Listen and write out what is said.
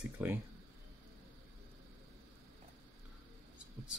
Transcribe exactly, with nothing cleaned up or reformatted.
Basically, let's put